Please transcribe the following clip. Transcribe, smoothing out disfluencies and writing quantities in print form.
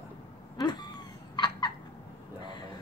Yeah.